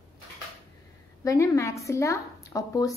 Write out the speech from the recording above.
When a maxilla opposes